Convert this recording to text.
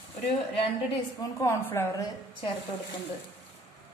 ഒരു 2 teaspoon cornflour ചേർത്ത് കൊടുക്കുന്നുണ്ട്.